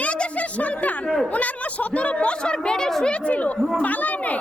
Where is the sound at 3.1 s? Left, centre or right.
Left.